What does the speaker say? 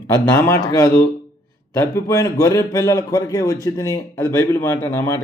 అది నా మాట కాదు. తప్పిపోయిన గొర్రె పిల్లల కొరకే వచ్చి తిని, అది బైబిల్ మాట, నా మాట.